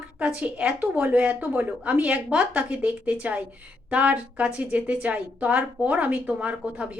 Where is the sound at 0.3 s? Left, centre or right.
Right.